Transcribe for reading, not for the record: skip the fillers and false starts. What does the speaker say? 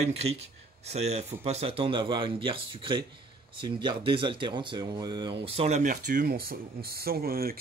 Une kriek, ça faut pas s'attendre à avoir une bière sucrée. C'est une bière désaltérante, on sent l'amertume, on sent que